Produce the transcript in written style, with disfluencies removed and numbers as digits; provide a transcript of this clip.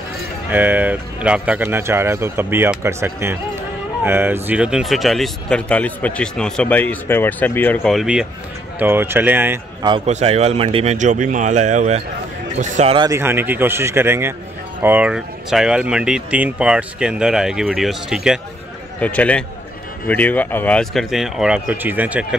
राब्ता करना चाह रहा है तो तब भी आप कर सकते हैं। 0340 43 25 922, इस पर व्हाट्सएप भी और कॉल भी है। तो चले आएँ, आपको साहिवाल मंडी में जो भी माल आया हुआ है वो सारा दिखाने की कोशिश करेंगे। और साहिवाल मंडी 3 पार्ट्स के अंदर आएगी वीडियोस, ठीक है। तो चलें वीडियो का आगाज़ करते हैं और आपको चीज़ें चेक।